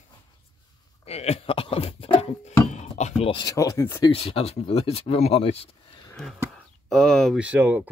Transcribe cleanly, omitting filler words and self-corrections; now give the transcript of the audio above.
I've lost all enthusiasm for this, if I'm honest. Oh, we still got